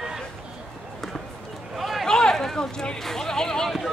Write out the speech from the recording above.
Go, go, Joe.